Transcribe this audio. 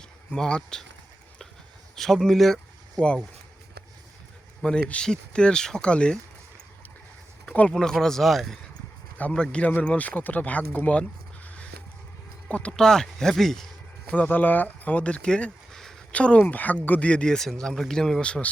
মাঠ সব মিলে ওয়াও। মানে শীতের সকালে কল্পনা করা যায় আমরা গ্রামের মানুষ কতটা ভাগ্যবান, কতটা হ্যাপি। খোদা তাআলা আমাদেরকে চরম ভাগ্য দিয়ে দিয়েছেন যে আমরা গ্রামে বসবাস।